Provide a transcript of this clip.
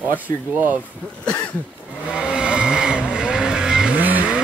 Watch your glove.